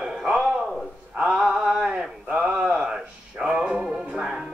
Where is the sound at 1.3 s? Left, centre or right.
Centre.